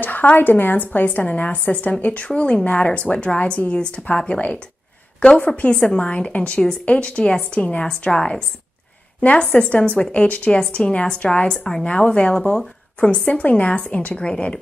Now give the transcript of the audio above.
High demands placed on a NAS system, it truly matters what drives you use to populate. Go for peace of mind and choose HGST NAS drives. NAS systems with HGST NAS drives are now available from Simply NAS Integrated.